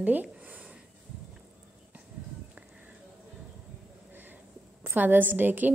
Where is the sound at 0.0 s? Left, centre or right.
Right.